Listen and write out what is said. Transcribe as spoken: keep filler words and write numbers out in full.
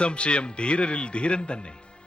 സംശയം ധീരരിൽ ധീരൻ തന്നെ.